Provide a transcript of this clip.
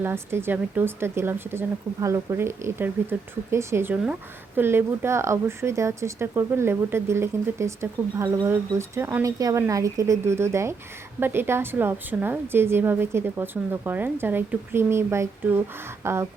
লাস্টে যে আমি টোস্টটা দিলাম সেটা যেন খুব ভালো করে এটার ভিতর ঢুকে, সেজন্য। তো লেবুটা অবশ্যই দেওয়ার চেষ্টা করবেন, লেবুটা দিলে কিন্তু টেস্টটা খুব ভালোভাবে বুস্ট হয়। অনেকে আবার নারিকেলের দুধও দেয়, বাট এটা আসলে অপশনাল, যে যেভাবে খেতে পছন্দ করেন। যারা একটু ক্রিমি বা একটু